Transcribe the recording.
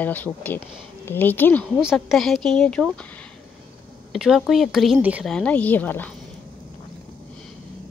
सूख के। लेकिन हो सकता है कि ये जो आपको ये ग्रीन दिख रहा है ना, ये वाला।